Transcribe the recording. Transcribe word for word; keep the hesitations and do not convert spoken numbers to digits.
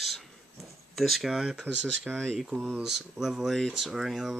This guy plus this guy equals level eights or any level.